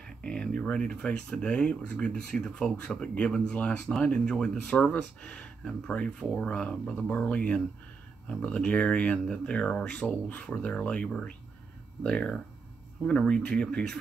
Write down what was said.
And you're ready to face the day. It was good to see the folks up at Gibbons last night. Enjoyed the service and pray for Brother Burley and Brother Jerry, and that there are souls for their labors there. I'm going to read to you a piece.